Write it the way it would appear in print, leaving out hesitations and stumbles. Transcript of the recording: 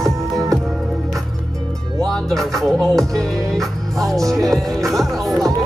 Wonderful, okay.